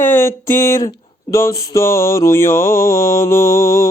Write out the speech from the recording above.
dosdoğru yolu.